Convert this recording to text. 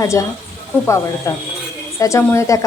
भाज्या खूप आवडतात. त्याच्यामुळे त्या.